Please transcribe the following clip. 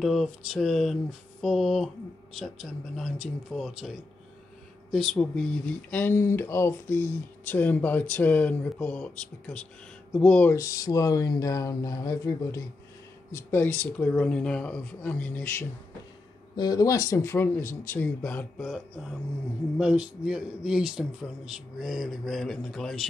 Of turn 4, September 1914. This will be the end of the turn-by-turn reports because the war is slowing down now. Everybody is basically running out of ammunition. The Western Front isn't too bad, but the Eastern Front is really, really in the glacial.